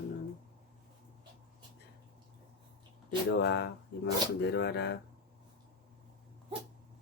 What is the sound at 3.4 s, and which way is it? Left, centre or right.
Speech, left.